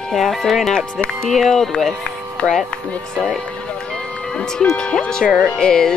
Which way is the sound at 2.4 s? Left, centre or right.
Left.